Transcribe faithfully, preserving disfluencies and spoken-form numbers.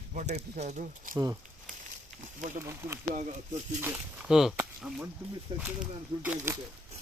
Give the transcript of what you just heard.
ಮಟ್ಟ ಇತ್ತು ಸರ್ ಅದು. ಹ್ಞೂ. ಇಷ್ಟು ಮಟ್ಟ ಮಣ್ಣು ತುಂಬಿಸಿದಾಗ ಹತ್ತು ವರ್ಷದಿಂದ. ಹ್ಞೂ. ಆ ಮಣ್ಣು ತುಂಬಿದ ತಕ್ಷಣ ನಾನು ಶುಂಠಿ ಹಾಕ್ಬಿಟ್ಟೆ.